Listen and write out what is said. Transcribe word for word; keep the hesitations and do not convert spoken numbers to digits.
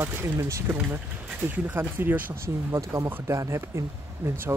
In mijn muziekronde. Dus jullie gaan de video's nog zien wat ik allemaal gedaan heb in Winschoten.